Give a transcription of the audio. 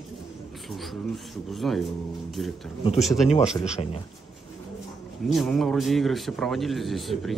Слушай, ну, Серега, знаю директора. Ну, то есть это не ваше решение? Не, ну мы вроде игры все проводили здесь.